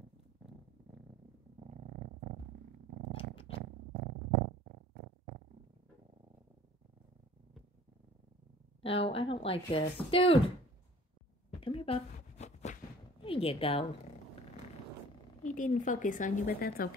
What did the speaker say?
No, I don't like this. Dude! Come here, Bob. There you go. He didn't focus on you, but that's okay.